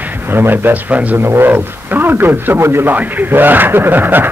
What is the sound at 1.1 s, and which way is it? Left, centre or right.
A man's voice, right.